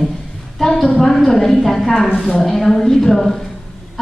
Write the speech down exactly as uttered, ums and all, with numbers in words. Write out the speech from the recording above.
Tanto quanto La vita accanto era un libro.